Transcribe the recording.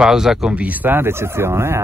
Pausa con vista, d'eccezione.